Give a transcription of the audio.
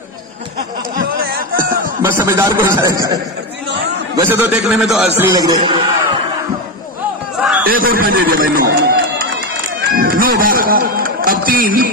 बस समझदार को इशारा। वैसे तो देखने में तो असली लग रहे। एक और पॉइंट दे दिया भाई, 9-12। अब 3।